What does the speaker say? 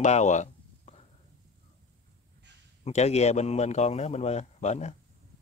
Bao à. Chở ghe bên bên con đó, bên bển đó.